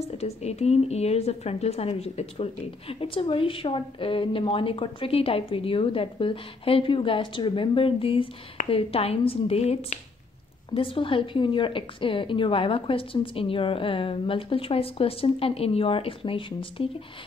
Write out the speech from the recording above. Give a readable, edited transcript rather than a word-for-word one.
It is 18 years of frontal sinus, which is its full age. It's a very short mnemonic or tricky type video that will help you guys to remember these times and dates. This will help you in your viva questions, in your multiple choice questions, and in your explanations. ठीक है।